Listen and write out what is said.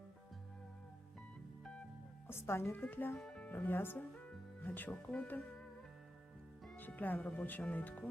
Остання петля, пров'язуємо, гачок водимо, чіпляємо робочу нитку.